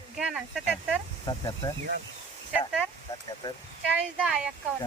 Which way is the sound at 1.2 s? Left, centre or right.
Centre.